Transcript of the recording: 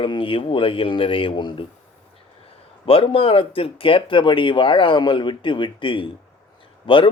இவ்வுலகில் நிறைய உண்டு. வருமானத்திற்கேற்றபடி வாழாமல் விட்டுவிட்டு.